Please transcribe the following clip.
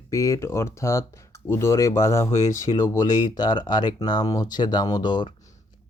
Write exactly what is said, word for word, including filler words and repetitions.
পেট অর্থাৎ উদরে বাঁধা হয়েছিল বলেই তার আরেক নাম হচ্ছে দামোদর।